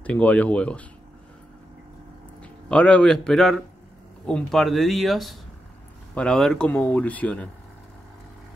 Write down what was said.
Tengo varios huevos. Ahora voy a esperar un par de días para ver cómo evolucionan.